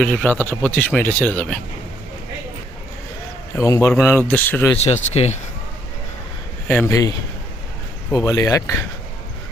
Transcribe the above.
রাত 8টা 25 মিনিটে ছেড়ে যাবে। এবং বরগুনার উদ্দেশ্যে রয়েছে আজকে এমভি পূবালী 1।